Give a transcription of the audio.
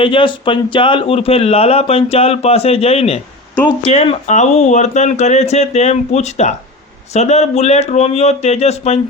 તેજસ પંચાલ ઉર્ફે લાલા પંચાલ પાસે જઈને તું કેમ આવું વર્તન કરે છે તેમ પૂછતા સદર બુલેટ રોમિયો તેજસ.